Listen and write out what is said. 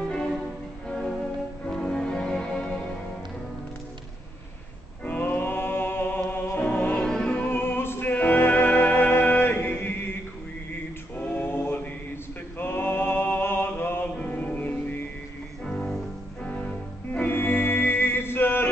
Agnus Dei, qui tollis peccata mundi,